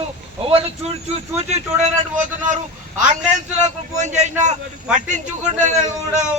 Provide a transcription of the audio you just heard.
ఎవరు చూసి చూడనట్టు పోతున్నారు. అంబులెన్స్లకు ఫోన్ చేసినా పట్టించుకుంటే కూడా.